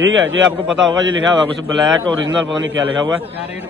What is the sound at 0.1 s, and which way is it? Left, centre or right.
Speech, right.